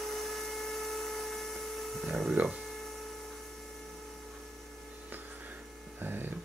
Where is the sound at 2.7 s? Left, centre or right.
Centre.